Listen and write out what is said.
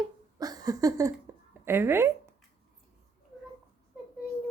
Evet.